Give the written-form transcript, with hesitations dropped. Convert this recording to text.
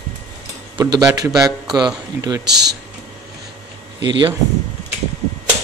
Put the battery back into its area.